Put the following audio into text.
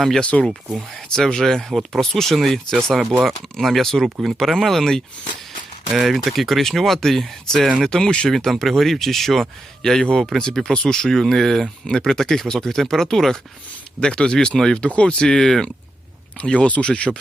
М'ясорубку. Це вже от просушений, це саме була на м'ясорубку, він перемелений. Він такий коричнюватий. Це не тому, що він там пригорів чи що. Я його, в принципі, просушую не при таких високих температурах. Дехто, звісно, і в духовці його сушить, щоб